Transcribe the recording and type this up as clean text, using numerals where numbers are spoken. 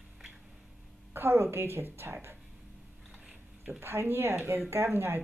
Corrugated type. The pannier is galvanized.